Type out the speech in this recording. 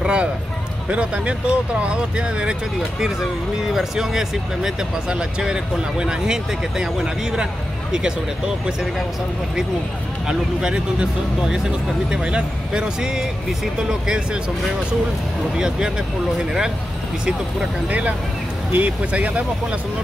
Honrada. Pero también todo trabajador tiene derecho a divertirse. Y mi diversión es simplemente pasarla chévere con la buena gente, que tenga buena vibra y que sobre todo pues se venga a gozar un buen ritmo a los lugares donde todavía se nos permite bailar. Pero sí visito lo que es el Sombrero Azul los días viernes por lo general, visito Pura Candela y pues ahí andamos con la Sonora.